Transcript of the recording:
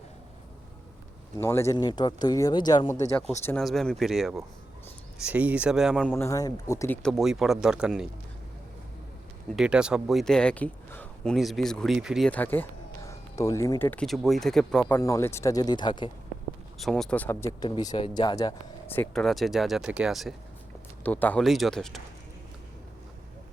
নলেজের নেটওয়ার্ক তৈরি হবে, যার মধ্যে যা কোশ্চেন আসবে আমি পেরে যাব। সেই হিসাবে আমার মনে হয় অতিরিক্ত বই পড়ার দরকার নেই। ডেটা সব বইতে একই, উনিশ বিশ ঘুরিয়ে ফিরিয়ে থাকে। তো লিমিটেড কিছু বই থেকে প্রপার নলেজটা যদি থাকে সমস্ত সাবজেক্টের বিষয়ে, যা যা সেক্টর আছে, যা যা থেকে আসে, তো তাহলেই যথেষ্ট।